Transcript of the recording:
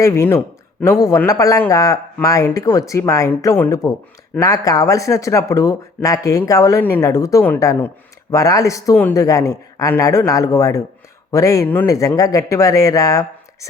విను, నువ్వు ఉన్న పళ్ళంగా మా ఇంటికి వచ్చి మా ఇంట్లో ఉండిపో. నాకు కావాల్సి వచ్చినప్పుడు నాకేం కావాలో నిన్ను అడుగుతూ ఉంటాను, వరాలు ఇస్తూ ఉంది గాని అన్నాడు నాలుగోవాడు. ఒరేయ్, నువ్వు నిజంగా గట్టివారేరా.